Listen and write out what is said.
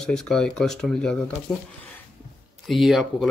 इसका एक क्लस्टर मिल जाता था आपको। ये आपको।